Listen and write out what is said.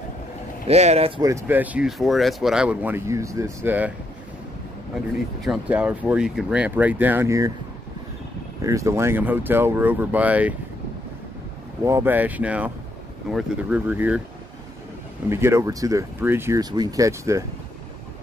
Yeah, that's what it's best used for. That's what I would want to use this underneath the Trump Tower for. You can ramp right down here. There's the Langham Hotel. We're over by Wabash now, north of the river here. Let me get over to the bridge here so we can catch the